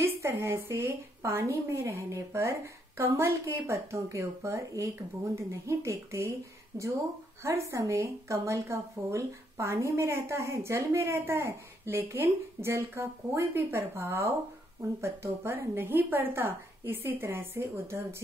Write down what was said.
जिस तरह से पानी में रहने पर कमल के पत्तों के ऊपर एक बूंद नहीं टिकती, जो हर समय कमल का फूल पानी में रहता है, जल में रहता है, लेकिन जल का कोई भी प्रभाव उन पत्तों पर नहीं पड़ता, इसी तरह से उद्धव जी।